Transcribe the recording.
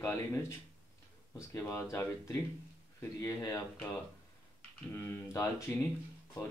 काली मिर्च, उसके बाद जावित्री, फिर ये है आपका दालचीनी और।